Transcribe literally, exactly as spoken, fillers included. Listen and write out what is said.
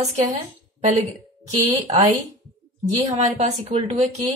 क्या है, पहले के आई, ये हमारे पास इक्वल टू है के।